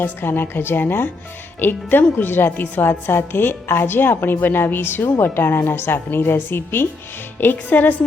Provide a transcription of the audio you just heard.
ખાના ખજાના. એકદમ ગુજરાતી સ્વાદ સાથે આજે આપણે બનાવીશું વટાણાના શાકની રેસીપી. એક સરસ.